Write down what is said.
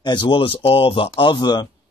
as well as all the other